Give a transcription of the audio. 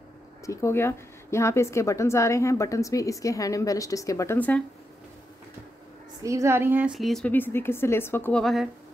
ठीक हो गया। यहाँ पे इसके बटन्स आ रहे हैं, बटन्स भी इसके हैंड एम्बेलिश्ड इसके बटन्स हैं। स्लीव्स आ रही हैं, स्लीव्स पे भी इसी तरीके से लेस वर्क हुआ हुआ है।